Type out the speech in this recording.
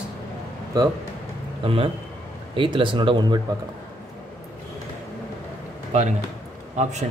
இப்போ நம்ம eighth லெசனோட one word பார்க்கலாம். பாருங்கள், ஆப்ஷன்.